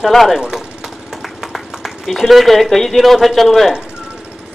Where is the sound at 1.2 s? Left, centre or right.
Centre.